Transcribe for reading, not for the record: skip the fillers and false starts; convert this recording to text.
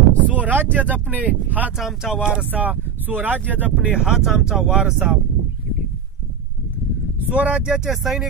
स्वराज्य जपणे हाच आमचा वारसा, स्वराज्य जपणे हाच आमचा वारसा. स्वराज्याचे सैनिक.